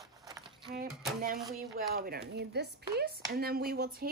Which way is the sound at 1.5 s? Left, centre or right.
Right.